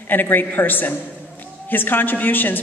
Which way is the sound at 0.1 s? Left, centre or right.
Left.